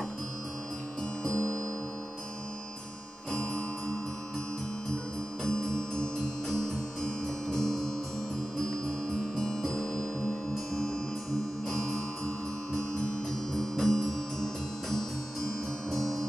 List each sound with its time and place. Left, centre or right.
1.3 s music: left
5.4 s music: centre
9.4 s music: centre
13.5 s music: centre